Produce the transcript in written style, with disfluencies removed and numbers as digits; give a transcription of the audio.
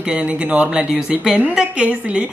കഴിഞ്ഞാൽ നിങ്ങൾക്ക് നോർമലായിട്ട് യൂസ് ചെയ്യും. ഇപ്പം എന്റെ കേസിൽ